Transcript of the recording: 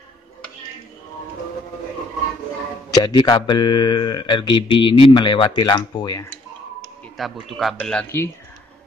Jadi kabel RGB ini melewati lampu ya. Kita butuh kabel lagi.